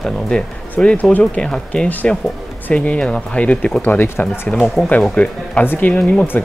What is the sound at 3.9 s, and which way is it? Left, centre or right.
Speech, left.